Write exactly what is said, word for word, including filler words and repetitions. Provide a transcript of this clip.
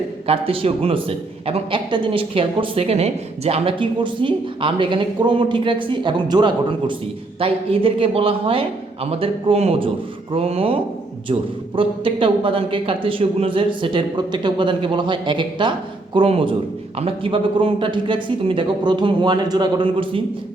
কার্তেশীয় গুণজ set. এবং একটা জিনিস খেয়াল করছো এখানে যে আমরা কি করছি, আমরা এখানে ক্রম ঠিক রাখছি এবং জোড়া গঠন করছি, তাই এদেরকে বলা হয় আমাদের ক্রমজোড়। ক্রমজোড় প্রত্যেকটা উপাদানকে, কার্তেশীয় গুণজের সেটের প্রত্যেকটা উপাদানকে বলা হয় এক একটা ক্রমজোড়। আমরা কিভাবে ক্রমটা ঠিক রাখছি তুমি দেখো, প্রথম ওয়ানের জোড়া গঠন করছি।